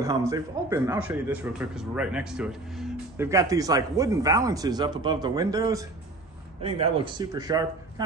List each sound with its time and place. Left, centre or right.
0.0 s speech: centre
3.3 s speech: centre